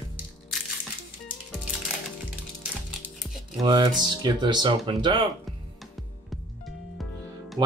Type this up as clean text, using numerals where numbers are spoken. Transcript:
Let's get this opened up.